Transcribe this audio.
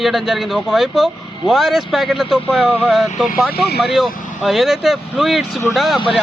ఇవ్వడం జరిగింది. ఒకవైపు ఓఆర్ఎస్ ప్యాకెట్లతో పాటు మరియు ఏదైతే ఫ్లూయిడ్స్ కూడా మరి.